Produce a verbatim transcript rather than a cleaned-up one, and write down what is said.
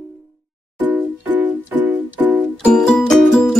(no speech)